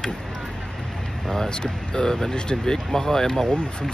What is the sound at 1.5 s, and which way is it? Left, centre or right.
Speech, left.